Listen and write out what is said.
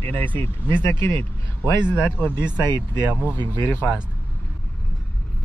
And I said, "Mr. Kenneth, why is it that on this side they are moving very fast?"